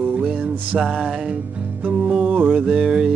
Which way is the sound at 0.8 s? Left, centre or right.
Centre.